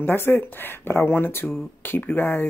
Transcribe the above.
That's it. But I wanted to keep you guys